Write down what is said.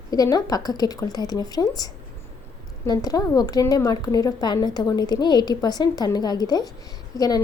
ಇದನ್ನು ಪಕ್ಕಕ್ಕೆ ಇಟ್ಕೊಳ್ತಾ ಇದ್ದೀನಿ ಫ್ರೆಂಡ್ಸ್. ನಂತರ ಒಗ್ಗರಣೆ ಮಾಡ್ಕೊಂಡಿರೋ ಪ್ಯಾನ್ನ ತೊಗೊಂಡಿದ್ದೀನಿ. 80% ತಣ್ಣಗಾಗಿದೆ. ಈಗ ನಾನು.